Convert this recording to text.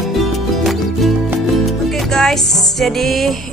Oke guys, jadi